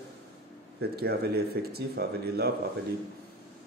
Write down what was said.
Պետք է ավելի էֆեկտիվ, ավելի լավ, ավելի։